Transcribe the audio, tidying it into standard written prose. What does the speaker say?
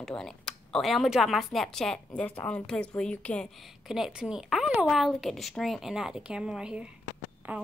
Doing it. Oh, and I'm gonna drop my Snapchat. That's the only place where you can connect to me. I don't know why I look at the screen and not the camera right here. I don't.